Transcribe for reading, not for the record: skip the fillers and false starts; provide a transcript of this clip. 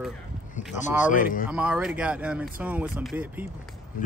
I'm already goddamn in tune with some big people.